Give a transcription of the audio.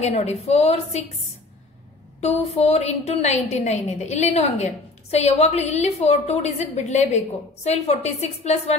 ನೋಡಿ, 4624 into 99 ಇದೆ. ಇಲ್ಲಿನೂ ಹಂಗೆ. ಸೊ ಯಾವಾಗಲೂ ಇಲ್ಲಿ 4 2 ಡಿಜಿಟ್ ಬಿಡಲೇಬೇಕು. ಸೊ ಇಲ್ಲಿ 46 ಪ್ಲಸ್ 1.